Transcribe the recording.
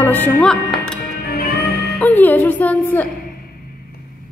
了熊二，也是3次。